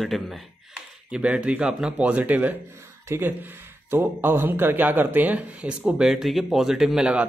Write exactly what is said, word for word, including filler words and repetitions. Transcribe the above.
में, ये बैटरी का अपना पॉजिटिव है, ठीक है। तो अब हम कर, क्या करते हैं, इसको बैटरी के पॉजिटिव में लगाते।